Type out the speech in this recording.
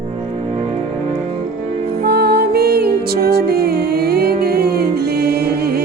আমি চলে গেলে।